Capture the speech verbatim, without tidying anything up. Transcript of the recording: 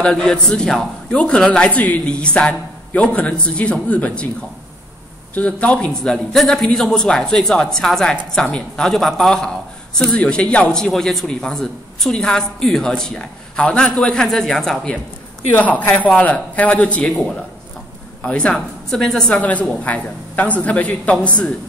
的梨的枝条有可能来自于梨山，有可能直接从日本进口，就是高品质的梨，但是在平地种不出来，所以只好插在上面，然后就把它包好，甚至有些药剂或一些处理方式，促进它愈合起来。好，那各位看这几张照片，愈合好，开花了，开花就结果了。好，好，以上这边这四张照片是我拍的，当时特别去东势。